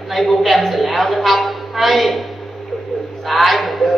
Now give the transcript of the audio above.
ในโปรแกรมเสร็จแล้วนะครับ ให้กดปุ่มซ้ายเหมือนเดิม